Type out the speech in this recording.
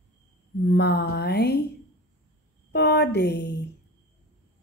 My body.